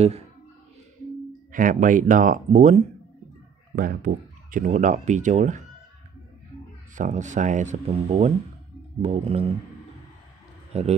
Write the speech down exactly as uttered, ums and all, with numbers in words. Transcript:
ហាសិបបីដកបួនបាទពួកជំនួសដកពីរចូលសល់សែសិបប្រាំបួនបូកនឹងឬ។